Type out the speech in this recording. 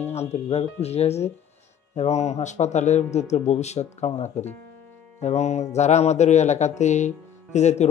আন্তরিকভাবে খুশি হয়েছি এবং হাসপাতালের দ্রুত ভবিষ্যৎ কামনা করি এবং যারা আমাদের ওই এলাকাতে এই জাতীয়।